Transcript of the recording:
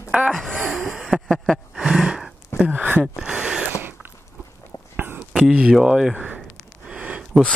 Ah! Que joia.